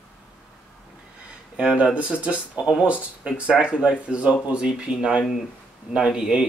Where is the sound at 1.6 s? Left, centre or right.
Centre.